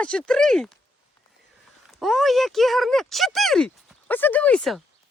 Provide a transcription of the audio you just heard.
Чи три. Ой, які гарне. Чотири. Ось дивися.